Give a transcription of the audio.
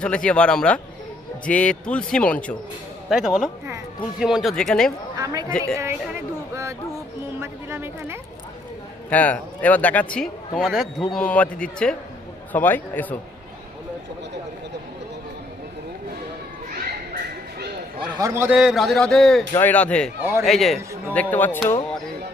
চলেছি এবার আমরা যে তুলসী মঞ্চ, তাই তো বলো? হ্যাঁ। তুলসী মঞ্চ যেখানে আমরা এখানে ধূপ মোমবাতি দিলাম এখানে। হ্যাঁ, এবার দেখাচ্ছি তোমাদের, ধূপ মোমবাতি দিচ্ছে সবাই, এসো। হর হর মহাদেব, রাধে রাধে। জয় রাধে। এই যে দেখতে পাচ্ছ।